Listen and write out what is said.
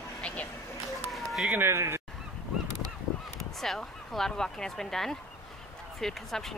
Thank you. You can edit it. So, a lot of walking has been done. Food consumption.